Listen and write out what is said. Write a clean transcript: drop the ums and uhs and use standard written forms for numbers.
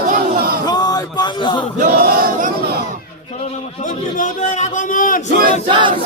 জয় বাংলা। মন্ত্রী মহোদয়ের আগমন। শুভেচ্ছার।